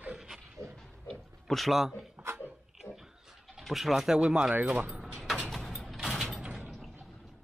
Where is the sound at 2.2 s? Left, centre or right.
Right.